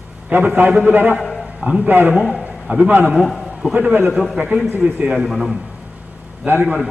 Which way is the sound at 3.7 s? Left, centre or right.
Right.